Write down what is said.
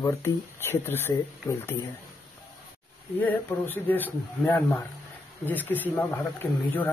वर्ती क्षेत्र से मिलती है। यह है पड़ोसी देश म्यांमार, जिसकी सीमा भारत के मिजोरम।